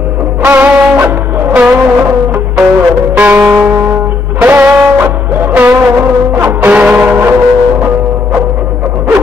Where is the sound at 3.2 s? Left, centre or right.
Right.